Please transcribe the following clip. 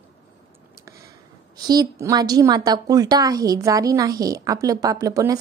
ही माझी माता कुलटा आहे, जारीन आहे, आपलं पाप लपवण्यासाठी.